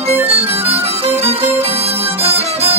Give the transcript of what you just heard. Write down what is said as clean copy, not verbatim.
(no speech)